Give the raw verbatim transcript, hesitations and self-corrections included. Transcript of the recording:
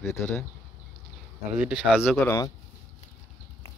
ভেতরে। আপনি একটু সাহায্য করো আমাকে।